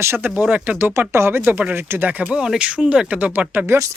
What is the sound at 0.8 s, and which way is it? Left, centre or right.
Speech, right.